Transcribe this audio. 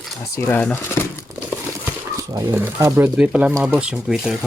Serrano. So ayun. Broadway pala mga boss yung tweeter ko.